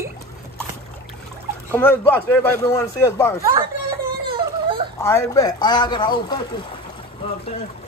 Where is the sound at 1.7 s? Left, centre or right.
Centre.